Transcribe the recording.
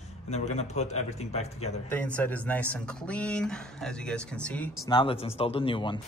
And then we're gonna put everything back together. The inside is nice and clean, as you guys can see. So now let's install the new one.